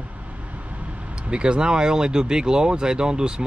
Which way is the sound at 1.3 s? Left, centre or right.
Right.